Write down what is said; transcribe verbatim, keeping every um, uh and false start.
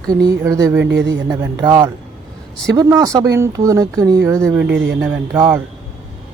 நீ எழுத வேண்டியது என்னவென்றால், சிமிர்னா சபையின் தூதனுக்கு நீ எழுத வேண்டியது என்னவென்றால்.